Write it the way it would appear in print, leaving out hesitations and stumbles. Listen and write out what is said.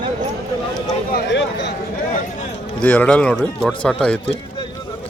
ಇದು ಎರಡಲ್ಲಿ ನೋಡ್ರಿ, ದೊಡ್ಡ ಸಾಟ ಐತಿ.